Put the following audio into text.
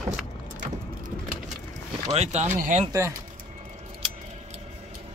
Pues ahí está, mi gente.